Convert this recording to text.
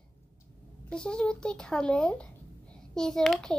This is what they come in. These little